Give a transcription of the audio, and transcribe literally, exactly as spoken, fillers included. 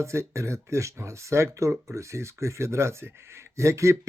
Енергетичного сектору Російської Федерації, які